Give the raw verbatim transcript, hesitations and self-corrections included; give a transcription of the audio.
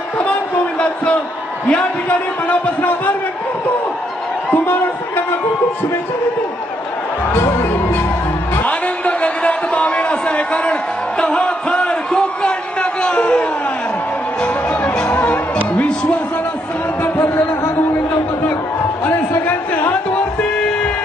तमाम गोविंदांचं या ठिकाणी मनापासून आभार व्यक्त करतो. तुम्हाला सगळ्यांना खूप खूप शुभेच्छा देतो. आनंद गगनात मावेल असा आहे, कारण दहा थर कोकण नगर विश्वासाला सार्थ ठरलेला हा गोविंदा पथक. अरे, सगळ्यांचे हात वरती.